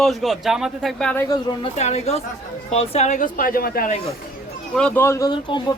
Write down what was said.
10 গজ, জামাতে থাকবে 2.5 গজ, রন্নাতে 2.5 গজ, ফলসে 2.5 গজ, পায়জামাতে 2.5 গজ, পুরো 10 গজের কম্বো।